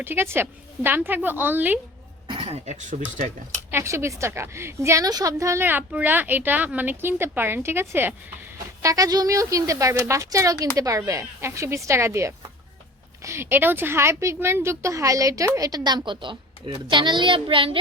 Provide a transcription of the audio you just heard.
ঠিক আছে? দাম থাকবে অনলি 120 টাকা। 120 টাকা। যেন সব ধরনের আপুরা এটা মানে কিনতে পারেন, ঠিক আছে? টাকা জমিয়েও কিনতে পারবে, বাচ্চারাও কিনতে পারবে 120 টাকা দিয়ে। এটা হচ্ছে হাই পিগমেন্ট যুক্ত হাইলাইটার। এটার দাম কত? এটার দাম চ্যানেলিয়া ব্র্যান্ডের।